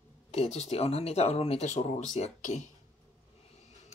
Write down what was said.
Tietysti onhan niitä ollut niitä surullisiakin.